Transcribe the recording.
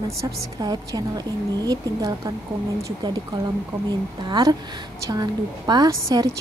Subscribe channel ini, tinggalkan komen juga di kolom komentar. Jangan lupa share.